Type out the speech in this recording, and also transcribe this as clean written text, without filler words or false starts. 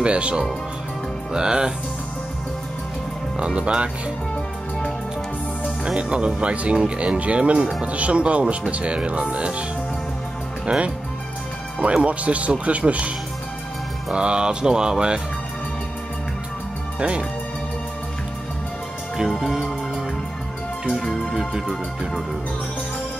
Universal there on the back. Okay, a lot of writing in German, but there's some bonus material on this. Okay, I might watch this till Christmas. Oh, there's no artwork. Okay. Do do do do do do do do do do.